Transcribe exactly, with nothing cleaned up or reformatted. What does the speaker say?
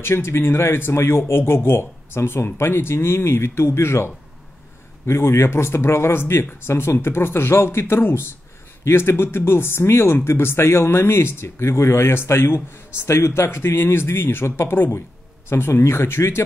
Чем тебе не нравится мое ого-го? Самсон, понятия не имею, ведь ты убежал. Григорий, я просто брал разбег. Самсон, ты просто жалкий трус. Если бы ты был смелым, ты бы стоял на месте. Григорий, а я стою, стою так, что ты меня не сдвинешь. Вот попробуй. Самсон, не хочу я тебя.